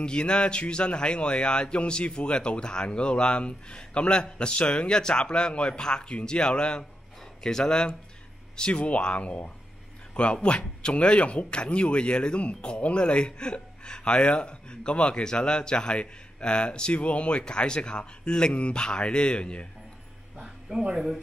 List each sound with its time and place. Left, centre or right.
0.0 s speech: centre
20.9 s speech: centre